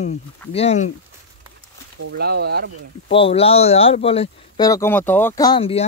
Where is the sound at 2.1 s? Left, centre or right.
Right.